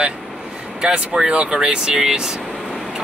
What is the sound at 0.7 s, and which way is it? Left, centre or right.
Speech, right.